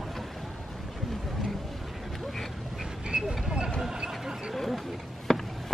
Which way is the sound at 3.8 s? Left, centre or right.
Centre.